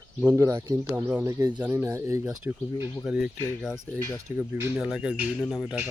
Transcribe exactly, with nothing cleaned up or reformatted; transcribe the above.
বন্ধুরা, কিন্তু আমরা অনেকেই জানি না এই গাছটি খুবই উপকারী একটি গাছ। এই গাছটিকে বিভিন্ন এলাকায় বিভিন্ন নামে ডাকা।